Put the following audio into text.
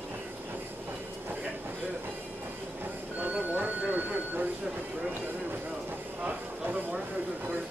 Okay. Yeah. Tell them Warren was doing 30-second breaks, I didn't even know. Huh? Tell them Warren was doing 30.